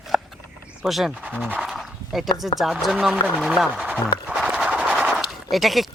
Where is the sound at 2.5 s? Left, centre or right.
Centre.